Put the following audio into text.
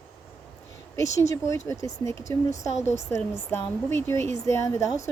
Beşinci boyut ve ötesindeki tüm ruhsal dostlarımızdan bu videoyu izleyen ve daha sonra